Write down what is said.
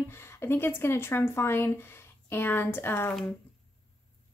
I think it's gonna trim fine, and